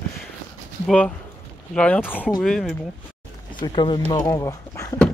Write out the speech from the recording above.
Bah, j'ai rien trouvé, mais bon, c'est quand même marrant, va.